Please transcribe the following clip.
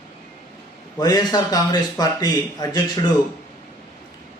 YSR Congress party అధ్యక్షుడు.